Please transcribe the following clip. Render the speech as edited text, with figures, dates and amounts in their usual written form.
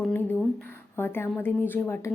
फोडणी देऊन त्यामध्ये मी जे वाटण.